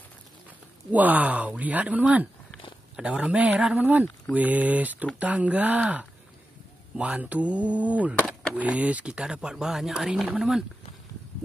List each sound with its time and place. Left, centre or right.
0.9 s speech: right; by 10.2 s centre